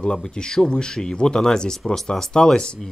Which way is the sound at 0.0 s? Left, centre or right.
Centre.